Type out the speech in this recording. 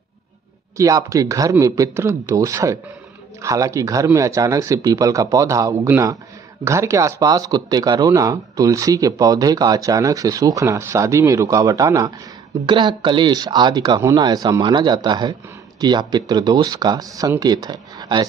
कि आपके घर में पितृ दोष है। हालांकि घर में अचानक से पीपल का पौधा उगना, घर के आसपास कुत्ते का रोना, तुलसी के पौधे का अचानक से सूखना, शादी में रुकावट आना, ग्रह कलेश आदि का होना, ऐसा माना जाता है कि यह पितृदोष का संकेत है।